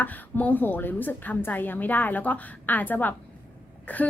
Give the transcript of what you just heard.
โมโหหรือรู้สึกทำใจยังไม่ได้ แล้วก็อาจจะแบบ คือ